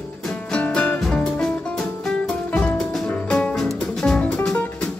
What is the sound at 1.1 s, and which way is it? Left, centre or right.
Music, centre.